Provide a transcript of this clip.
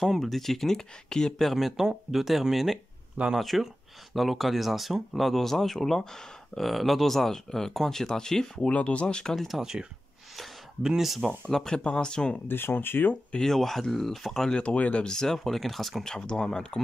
Des techniques qui permettent de déterminer la nature, la localisation, la dosage ou la dosage quantitatif ou la dosage qualitatif. بالنسبة la préparation d'échantillons هي واحد الفقرة اللي طويلة بزاف، ولكن خاصكم تحفظوها، ما عندكم.